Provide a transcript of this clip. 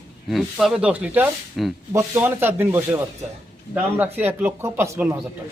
দুধ পাবে 10 লিটার। বর্তমানে 4 দিন বয়সের বাচ্চা। দাম রাখছি 1,55,000 টাকা।